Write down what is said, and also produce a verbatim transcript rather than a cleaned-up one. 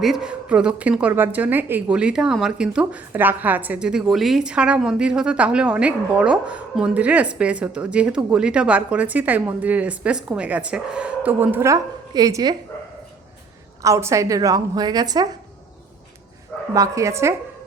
মন্দির প্রদক্ষিণ করবার জন্যে এই গলিটা আমার কিন্তু রাখা আছে। যদি গলি ছাড়া মন্দির হতো তাহলে অনেক বড় মন্দিরের স্পেস হতো। যেহেতু গলিটা বার করেছি তাই মন্দিরের স্পেস কমে গেছে। তো বন্ধুরা, এই যে আউটসাইডের রং হয়ে গেছে, বাকি আছে।